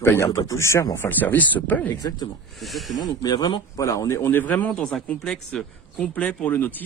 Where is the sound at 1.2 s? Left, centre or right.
Left.